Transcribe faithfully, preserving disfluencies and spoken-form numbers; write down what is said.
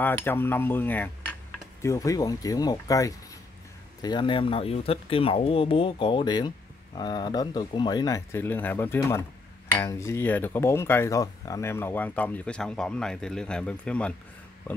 Ba trăm năm mươi ngàn, chưa phí vận chuyển một cây. Thì anh em nào yêu thích cái mẫu búa cổ điển à, đến từ của Mỹ này thì liên hệ bên phía mình. Hàng chỉ về được có bốn cây thôi. Anh em nào quan tâm về cái sản phẩm này thì liên hệ bên phía mình. Bên